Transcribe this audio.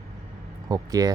6 เกียร์